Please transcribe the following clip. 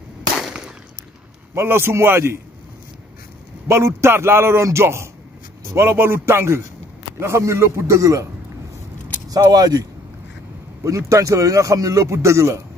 Man la sum waa ji, balu taat laa la doon jox wala balu tànk, nga xam ni lépp dëgg la. Saa waa ji, ba ñu tànc la, li nga xam ni lépp dëgg la.